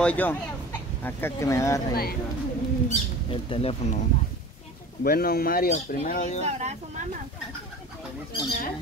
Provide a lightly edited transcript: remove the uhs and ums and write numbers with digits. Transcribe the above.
Voy yo. Acá que me agarre el teléfono. Bueno, don Mario, primero Dios. Abrazo, mamá. Feliz cumpleaños.